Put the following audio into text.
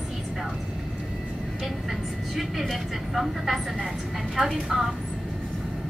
Seatbelt. Infants should be lifted from the bassinet and held in arms.